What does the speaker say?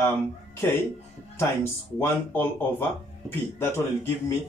K times 1 all over P. That one will give me